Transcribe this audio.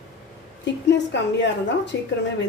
Thickness கம்மியாக இருந்தால் சீக்கிரமே.